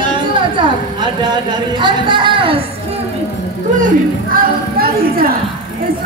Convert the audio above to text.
Cilacap. Ada dari MTS Queen Al Khadijah.